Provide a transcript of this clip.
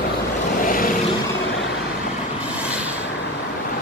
(no speech)